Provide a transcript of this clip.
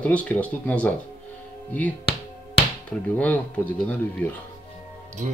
Отростки растут назад. И пробиваю по диагонали вверх.